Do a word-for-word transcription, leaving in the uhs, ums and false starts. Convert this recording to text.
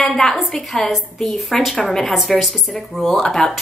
And that was because the French government has a very specific rule about